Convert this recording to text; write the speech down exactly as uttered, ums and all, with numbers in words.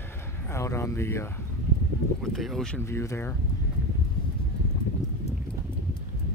Out on the, uh, with the ocean view there.